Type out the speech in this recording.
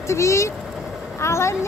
Mrtvý, ale mě.